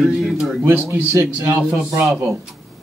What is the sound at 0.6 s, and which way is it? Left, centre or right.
A man's voice, right.